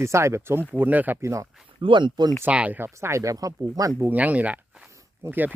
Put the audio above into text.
ทรายแบบสมบูรณ์เด้อครับพี่น้องล้วนปนทรายครับทรายแบบเฮาปลูกมันปลูกหยังนี่แหละ บางเทีย